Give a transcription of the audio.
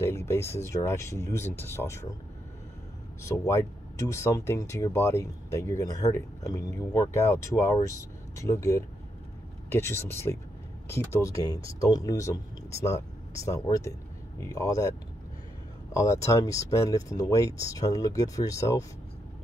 Daily basis, you're actually losing testosterone. So why do something to your body that you're going to hurt it? I mean, you work out 2 hours to look good, get you some sleep, keep those gains, don't lose them. It's not worth it. All that time you spend lifting the weights, trying to look good for yourself,